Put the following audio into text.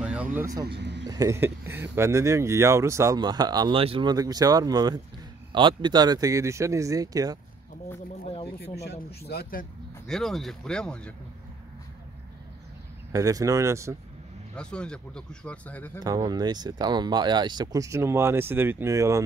Ben yavruları salacağım. Ben de diyorum ki yavru salma. Anlaşılmadık bir şey var mı Mehmet? At bir tane teke düşen izleyek ya. Ama o zaman da yavru Teke düşen kuş sonradan uçmaz. zaten nereye oynayacak? Buraya mı oynayacak? Hedefine oynasın. Nasıl oynayacak? Burada kuş varsa hedefe mi? Tamam neyse. Tamam ya işte kuşçunun bahanesi de bitmiyor yalan.